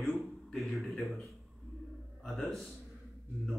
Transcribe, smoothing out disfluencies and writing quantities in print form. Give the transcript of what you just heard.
You till you deliver. Others, no.